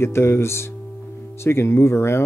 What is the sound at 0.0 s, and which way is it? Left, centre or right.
Speech, left.